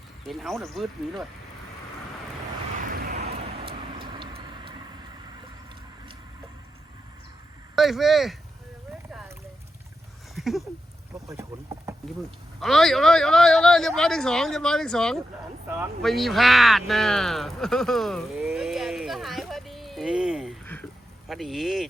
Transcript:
เห็นเฮาน่ะวืดหนีเลย เฮ้ยเฟ่ บ่ค่อยชนนี่มึง เอาเลยเอาเลยเอาเลยเอาเลยเรียบร้อย1-2เรียบร้อย1-2 สอง ไม่มีพลาดนะ ก็หายพอดี นี่พอดี